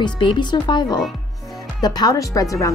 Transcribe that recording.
Baby survival. The powder spreads around.